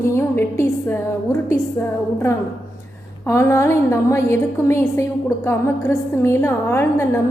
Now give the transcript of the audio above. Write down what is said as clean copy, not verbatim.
வெட்டி உருட்டி விடுறாங்க. ஆனாலும் இந்த அம்மா எதுக்குமே இசைவு கொடுக்காம கிறிஸ்து மேலே ஆழ்ந்த